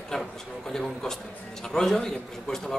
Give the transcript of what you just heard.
Claro, eso conlleva un coste en desarrollo y en presupuesto a la